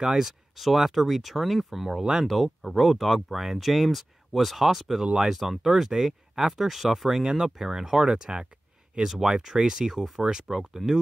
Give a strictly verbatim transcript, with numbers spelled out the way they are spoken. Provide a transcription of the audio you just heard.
guys. So after returning from Orlando, Road Dogg Brian James was hospitalized on Thursday after suffering an apparent heart attack. His wife Tracy, who first broke the news,